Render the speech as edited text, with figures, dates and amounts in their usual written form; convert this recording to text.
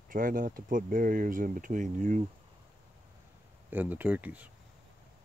Try not to put barriers in between you and the turkeys.